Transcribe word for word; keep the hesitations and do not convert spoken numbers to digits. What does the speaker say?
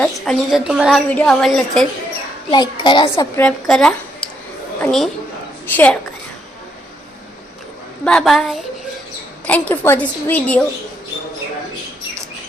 आणि जर तुम्हाला हा व्हिडिओ आवडला असेल, लाईक करा, सबस्क्राईब करा आणि शेअर करा. Bye bye. Thank you for this video.